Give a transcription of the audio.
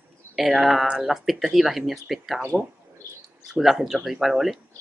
Era l'aspettativa che mi aspettavo, scusate il gioco di parole.